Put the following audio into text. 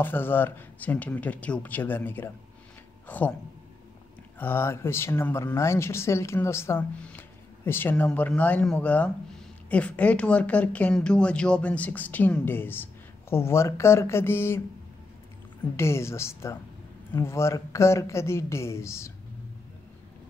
7000 centimeter cube جگه می‌گیره. خب، question number 9 شی ره سیل کن دوستا. Question number 9 موگه if 8 worker can do a job in 16 days. خب، worker کدی days استه، worker کدی days.